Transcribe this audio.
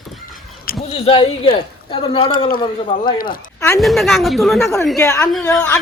বুঝি যাই গে, এত নাটক হলো মানুষের ভালো লাগে না। আন্নের না গাঙ্গ তুলনা করেন কে? আন্নের।